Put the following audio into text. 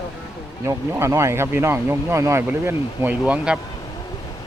ยกย่อน้อยครับพี่น้องยกย่อน้อยบริเวณห้วยหลวงครับ